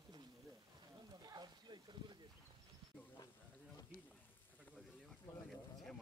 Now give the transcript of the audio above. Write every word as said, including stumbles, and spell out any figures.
ఇక్కడ కూడా చేసాం.